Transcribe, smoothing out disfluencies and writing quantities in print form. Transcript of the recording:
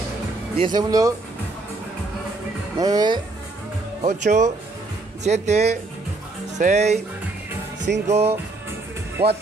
10 segundos. 9, 8, 7, 6, 5, 4.